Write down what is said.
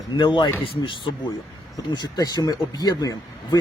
Не лайтесь між собою, тому що те, що ми об'єднуємо, ви.